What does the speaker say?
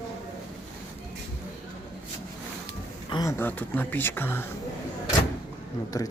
А, да, тут напічкана. Ну,